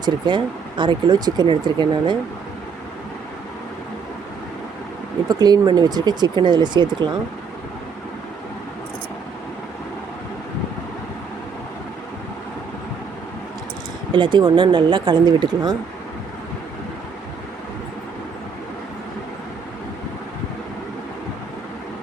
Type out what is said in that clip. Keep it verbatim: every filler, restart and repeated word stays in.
வச்சுருக்கேன். அரை kilo chicken எடுத்திருக்கேன் நான். இப்போ க்ளீன் பண்ணி வச்சுருக்கேன் சிக்கன் அதில் சேர்த்துக்கலாம். எல்லாத்தையும் ஒன்றா நல்லா கலந்து விட்டுக்கலாம்.